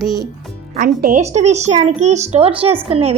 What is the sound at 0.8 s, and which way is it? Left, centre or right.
Speech, right.